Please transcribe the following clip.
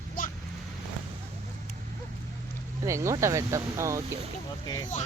ഇതെങ്ങോട്ടാ വെട്ടം? ആ, okay okay.